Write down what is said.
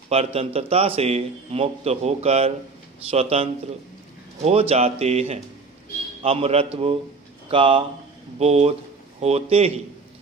परतंत्रता से मुक्त होकर स्वतंत्र हो जाते हैं। अमरत्व का बोध होते ही।